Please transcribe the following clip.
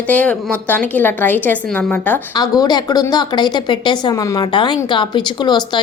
అయితే మొత్తానికి ఇలా ట్రై చేసింది అనమాట. ఆ గూడు ఎక్కడుందో అక్కడైతే పెట్టేసామన్నమాట. ఇంకా ఆ పిచ్చుకలు వస్తాయి.